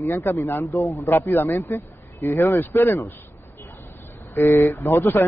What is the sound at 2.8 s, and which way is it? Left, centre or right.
Speech, left.